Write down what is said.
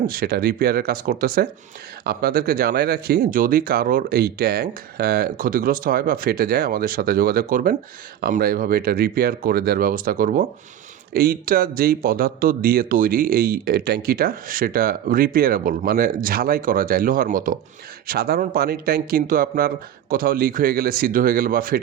সেটা রিপেয়ারের কাজ করতেছে। আপনাদেরকে জানাই রাখি, যদি কারোর এই ট্যাঙ্ক ক্ষতিগ্রস্ত হয় বা ফেটে যায়, আমাদের সাথে যোগাযোগ করবেন, আমরা এভাবে এটা রিপেয়ার করে দেওয়ার ব্যবস্থা করব। এইটা যেই পদার্থ দিয়ে তৈরি এই ট্যাঙ্কিটা, সেটা রিপেয়ারেবল, মানে ঝালাই করা যায় লোহার মতো। সাধারণ পানির ট্যাঙ্ক কিন্তু আপনার কোথাও লিক হয়ে গেলে, ছিদ্র হয়ে গেলে বা ফেটে